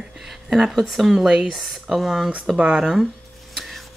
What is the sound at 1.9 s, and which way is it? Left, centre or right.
Speech, centre.